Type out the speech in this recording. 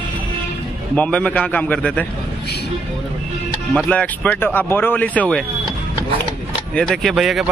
बॉम्बे में कहाँ काम करते थे? मतलब एक्सपर्ट आप बोरीवली से हुए। ये देखिए भैया के।